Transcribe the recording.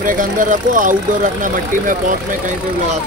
के अंदर रखो, आउटडोर रखना, मट्टी में, पॉट में, कहीं पे भी लगा।